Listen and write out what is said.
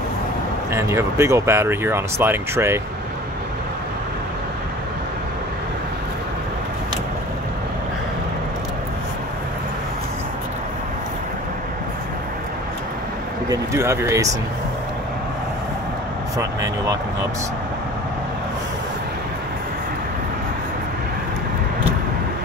And you have a big old battery here on a sliding tray. Again, you do have your Aisin front manual locking hubs.